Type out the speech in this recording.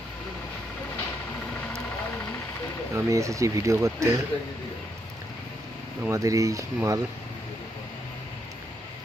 আমি এসেছি ভিডিও করতে। আমাদের এই মাল।